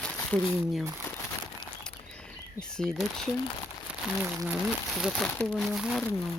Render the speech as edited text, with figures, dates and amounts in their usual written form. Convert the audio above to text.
Коріння сідаче. Не знаю, ну, запаковано гарно.